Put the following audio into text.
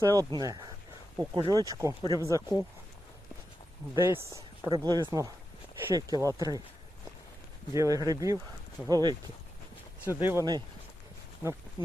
Це одне. У кульочку, в рюкзаку десь приблизно ще кіла 3 білих грибів великі. Сюди вони.